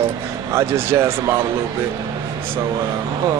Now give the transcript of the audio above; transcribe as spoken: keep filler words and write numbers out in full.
I just jazzed them out a little bit. So uh,